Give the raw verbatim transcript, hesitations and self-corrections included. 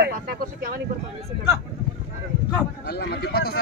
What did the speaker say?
ಹದಿನಾಲ್ಕು ವರ್ಷಕ್ಕೆ ಯಾವನಿಗೆ ಬರ್ತಾವೆ? ಅಲ್ಲ, ಮತ್ತೆ ಇಪ್ಪತ್ತು.